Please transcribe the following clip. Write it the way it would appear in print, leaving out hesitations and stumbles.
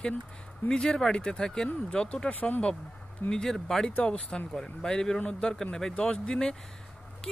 নিজের বাড়িতে থাকেন, যতটা সম্ভব নিজের বাড়িতে অবস্থান করেন, বাইরে বেরোনোর দরকার নেই ভাই। 10 দিনে কি